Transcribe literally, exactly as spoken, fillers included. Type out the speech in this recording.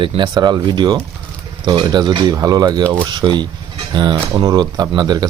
Natural video, তো এটা যদি ভালো লাগে অবশ্যই অনুরোধ আপনাদের কাছে।